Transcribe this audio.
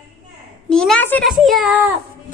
Ni nasi dah siap.